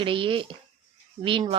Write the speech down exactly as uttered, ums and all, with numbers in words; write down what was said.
இடையே வீண்.